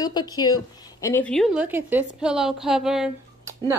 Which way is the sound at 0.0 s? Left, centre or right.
Centre.